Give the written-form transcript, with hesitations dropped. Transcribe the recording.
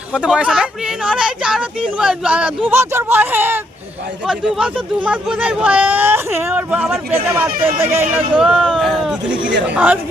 কত বয়স হবে? আফরিন, ওর এই 4 3 2 বছর বয়স। ও 2 বছর 2 মাস বোধহয় বয়স। ওর বাবার পেটে বাচ্চা এসে গেল গো। আজকে।